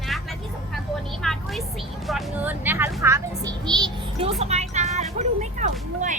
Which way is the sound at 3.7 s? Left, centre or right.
Right.